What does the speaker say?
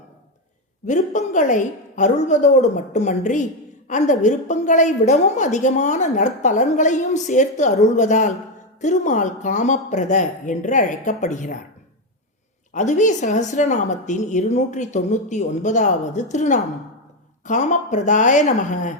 விருப்பங்களை அருள்வதோடு மட்டுமன்றி அந்த விருப்பங்களை விடவும் அதிகமான நற்பலன்களையும் சேர்த்து அருள்வதால் திருமால் காமப்பிரத என்று அழைக்கப்படுகிறார். அதுவே சகஸ்ரநாமத்தின் 299வது திருநாமம். காமப்பிரதாய நமக.